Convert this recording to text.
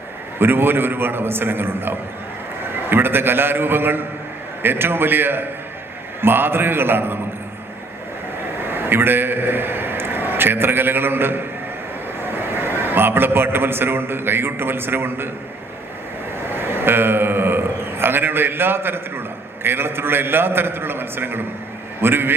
ഒരുപോലെ ഒരുപാട് അവസരങ്ങളുണ്ടാവും. ഇവിടുത്തെ കലാരൂപങ്ങൾ ഏറ്റവും വലിയ മാതൃകകളാണ് നമുക്ക്. ഇവിടെ ക്ഷേത്രകലകളുണ്ട്, മാപ്പിളപ്പാട്ട് മത്സരമുണ്ട്, കൈകൊട്ട് മത്സരമുണ്ട്, അങ്ങനെയുള്ള എല്ലാ തരത്തിലുള്ള കേരളത്തിലുള്ള എല്ലാ തരത്തിലുള്ള മത്സരങ്ങളും ഒരു.